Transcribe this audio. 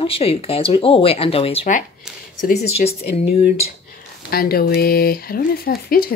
I'll show you guys. We all wear underwears, right? So this is just a nude underwear. I don't know if I fit.